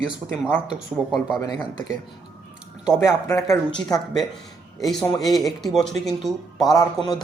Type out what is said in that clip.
বৃহস্পতি মারাত্মক শুভ ফল পাবেন এখান থেকে। তবে আপনার একটা রুচি থাকবে এই সময়, এই একটি বছরই কিন্তু পাড়ার কোনো।